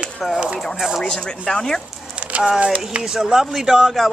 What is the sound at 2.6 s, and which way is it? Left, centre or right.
Speech, right.